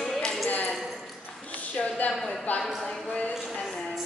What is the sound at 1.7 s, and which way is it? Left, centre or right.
Speech, left.